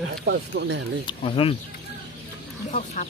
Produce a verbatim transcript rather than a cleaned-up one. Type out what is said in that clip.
Asam.